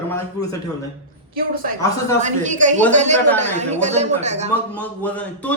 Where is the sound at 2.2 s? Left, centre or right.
Right.